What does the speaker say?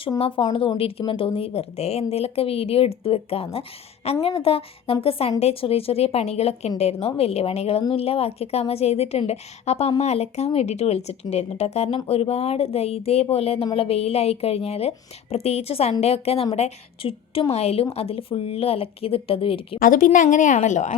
ചുമ്മാ ഫോൺ തോണ്ടിയിരിക്കുമ്പം തോന്നി വെറുതെ എന്തെങ്കിലുമൊക്കെ വീഡിയോ എടുത്ത് വെക്കാമെന്ന്. അങ്ങനെ ദാ നമുക്ക് സൺഡേ ചെറിയ ചെറിയ പണികളൊക്കെ ഉണ്ടായിരുന്നു. വലിയ പണികളൊന്നുമില്ല, ബാക്കിയൊക്കെ അമ്മ ചെയ്തിട്ടുണ്ട്. അപ്പോൾ അമ്മ അലക്കാൻ വേണ്ടിയിട്ട് വിളിച്ചിട്ടുണ്ടായിരുന്നു കേട്ടോ. കാരണം ഒരുപാട് ഇതേപോലെ നമ്മളെ വെയിലായി കഴിഞ്ഞാൽ പ്രത്യേകിച്ച് സൺഡേ ഒക്കെ നമ്മുടെ ചുറ്റുമായാലും അതിൽ ഫുള്ള് അലക്കിയതിട്ടതുമായിരിക്കും. അത് പിന്നെ അങ്ങനെയാണല്ലോ.